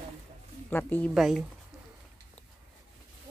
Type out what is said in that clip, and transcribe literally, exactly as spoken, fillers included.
Matibay.